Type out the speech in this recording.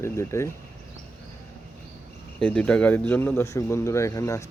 দুইটাই। এই দুইটা গাড়ির জন্য দর্শক বন্ধুরা এখানে।